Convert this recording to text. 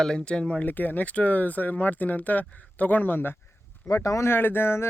ಇನ್ನು ಚೇಂಜ್ ಮಾಡಲಿಕ್ಕೆ, ನೆಕ್ಸ್ಟ್ ಮಾಡ್ತೀನಿ ಅಂತ ತೊಗೊಂಡು ಬಂದ. ಬಟ್ ಅವನು ಹೇಳಿದ್ದೇನೆಂದರೆ.